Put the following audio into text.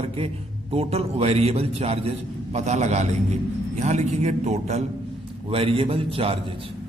करके total variable charges पता लगा लेंगे। यहां लिखेंगे total variable charges.